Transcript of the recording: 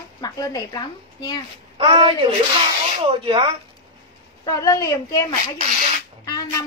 Mặc lên đẹp lắm nha. À, dữ liệu có rồi chị hả? Rồi lên liền cho em mã dùm cho A5.